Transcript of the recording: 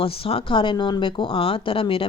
ಹೊಸ ಕಾರೇನೋ ಅನ್ಬೇಕು, ಆ ಥರ ಮೀರಾ.